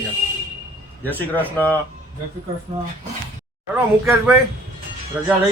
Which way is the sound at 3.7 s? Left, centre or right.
Centre.